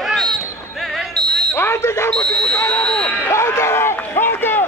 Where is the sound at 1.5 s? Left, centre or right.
Left.